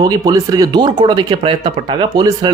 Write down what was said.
ಹೋಗಿ ಪೊಲೀಸರಿಗೆ ದೂರು ಕೊಡೋದಕ್ಕೆ ಪ್ರಯತ್ನ ಪಟ್ಟಾಗ ಪೊಲೀಸರು.